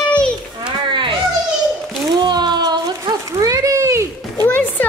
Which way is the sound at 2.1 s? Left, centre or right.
Right.